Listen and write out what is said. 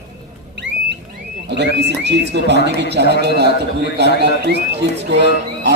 अगर किसी चीज को पाने की चाहत हो ना, तो पूरी कायनात उस चीज को।